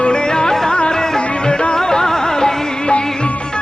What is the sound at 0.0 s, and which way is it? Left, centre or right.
Music, left.